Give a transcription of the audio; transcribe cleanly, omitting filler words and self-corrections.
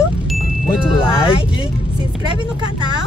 Muito like. Se inscreve no canal.